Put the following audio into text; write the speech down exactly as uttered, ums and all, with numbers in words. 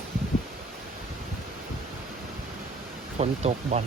ฝนตกบ่